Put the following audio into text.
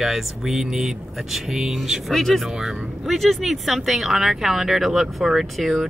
Guys, we need a change from the norm. We just need something on our calendar to look forward to.